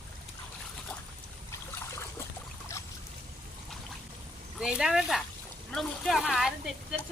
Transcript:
ഇതാണ് കേട്ടാ നമ്മുടെ മുറ്റമാണ്. ആരും തെറ്റിദ്ധരിച്ച്.